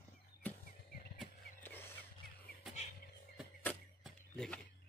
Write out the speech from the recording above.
देखिए।